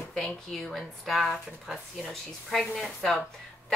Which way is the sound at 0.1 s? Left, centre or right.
Centre.